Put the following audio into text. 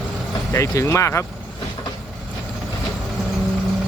ใจถึงมากครับ